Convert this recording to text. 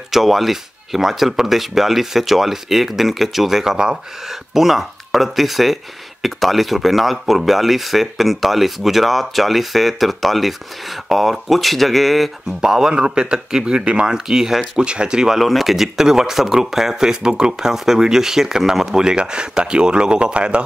44, हिमाचल प्रदेश 42 से 44 एक दिन के चूज़े का भाव, पूना 38 से 41 रुपये, नागपुर 42 से 45, गुजरात 40 से 43 और कुछ जगह 52 रुपये तक की भी डिमांड की है कुछ हैचरी वालों ने। कि जितने भी व्हाट्सएप ग्रुप है, फेसबुक ग्रुप है, उस पर वीडियो शेयर करना मत भूलिएगा ताकि और लोगों का फायदा हो।